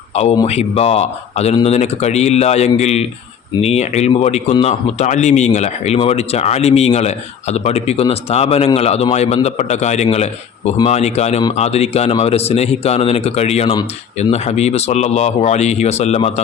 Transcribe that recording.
ഔ മുഹിബ്ബ, അതിനൊന്നും നിനക്ക് കഴിയില്ല എങ്കിൽ നീ ഇൽമു പഠിക്കുന്ന മുത്തഅല്ലിമീങ്ങളെ, ഇൽമു പഠിച്ച ആലിമീങ്ങളെ, അത് പഠിപ്പിക്കുന്ന സ്ഥാപനങ്ങൾ, അതുമായി ബന്ധപ്പെട്ട കാര്യങ്ങളെ ബഹുമാനിക്കാനും ആദരിക്കാനും അവരെ സ്നേഹിക്കാനും നിനക്ക് കഴിയണം എന്ന് ഹബീബ് സല്ലല്ലാഹു അലൈഹി വസല്ലമ.